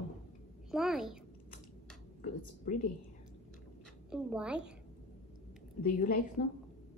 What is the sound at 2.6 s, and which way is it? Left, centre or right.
Speech, left.